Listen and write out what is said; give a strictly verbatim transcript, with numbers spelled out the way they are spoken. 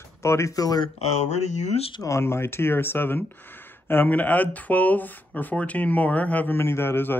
Body filler I already used on my T R seven, and I'm gonna add twelve or fourteen more, however many that is. I